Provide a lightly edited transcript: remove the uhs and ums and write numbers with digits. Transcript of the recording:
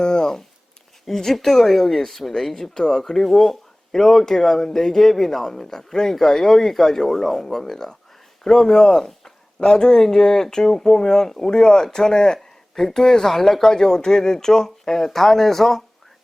이집트가 여기 있습니다. 이집트가. 그리고 이렇게 가면 네겝이 나옵니다. 그러니까 여기까지 올라온 겁니다. 그러면 나중에 이제 쭉 보면 우리가 전에 백두에서 한라까지 어떻게 됐죠? 예, 단에서